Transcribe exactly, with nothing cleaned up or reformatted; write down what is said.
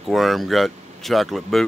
Worm got chocolate boot.